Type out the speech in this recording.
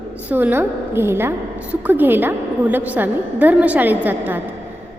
सोनं घ्यायला, सुख घ्यायला घोलपस्वामी धर्मशाळेत जातात.